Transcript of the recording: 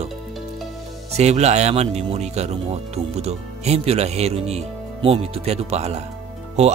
Sebla aya manii memory ka room ho tumbudo. Hempyo la heru nyi mo mi tupya dupa hala. Ho